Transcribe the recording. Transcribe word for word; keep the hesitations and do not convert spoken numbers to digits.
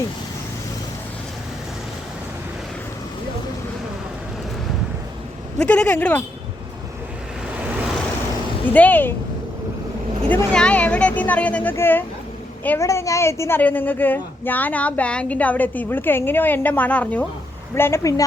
നിക്ക് നിക്ക്, ഇങ്ങോട്ട് വാ. ഇതേ, ഇതിപ്പോ ഞാൻ എവിടെ എത്തിന്നറിയോ നിങ്ങക്ക്? എവിടെ ഞാൻ എത്തിന്നറിയോ നിങ്ങക്ക്? ഞാൻ ആ ബാങ്കിന്റെ അവിടെ എത്തി. ഇവൾക്ക് എങ്ങനെയോ എന്റെ മണം അറിഞ്ഞു. ഇവളെന്നെ പിന്നാലെ.